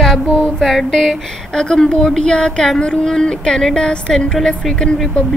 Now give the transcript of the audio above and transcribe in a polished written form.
Cabo Verde, Cambodia, Cameroon, Canada, Central African Republic.